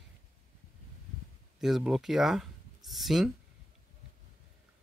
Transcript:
Desbloquear, sim.